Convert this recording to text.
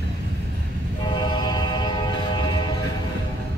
(no speech)